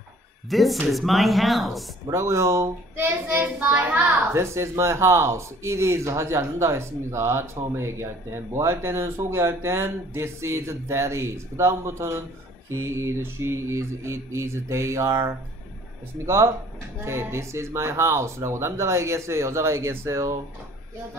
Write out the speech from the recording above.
This is my house. 뭐라고요? This is my house. This is my house. It is 하지 않는다 했습니다. 처음에 얘기할 땐. 뭐 할 때는, 소개할 땐 this is, that is. 그 다음부터는 he is, she is, it is, they are. 됐습니까? 오케이. This is my house 라고 남자가 얘기했어요? 여자가 얘기했어요? 여자.